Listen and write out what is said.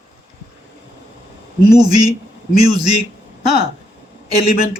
Movie, music, হ্যাঁ, element.